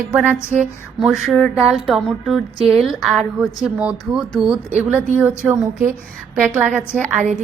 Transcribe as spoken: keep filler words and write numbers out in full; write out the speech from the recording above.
বানাচ্ছে মসুর ডাল, টমেটোর জেল আর হচ্ছে মধু, দুধ, এগুলো দিয়ে হচ্ছে ও মুখে প্যাক লাগাচ্ছে। আর এদিকে।